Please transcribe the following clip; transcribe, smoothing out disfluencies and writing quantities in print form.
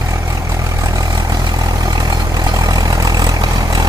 (no speech)